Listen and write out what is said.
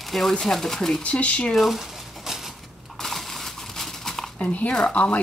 They always have the pretty tissue. And here are all my